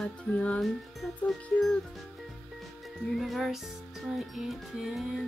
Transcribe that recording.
Taeyeon. That's so cute. Universe 2018.